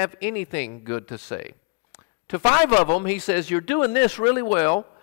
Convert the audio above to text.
Anything good to say. To five of them, he says, you're doing this really well.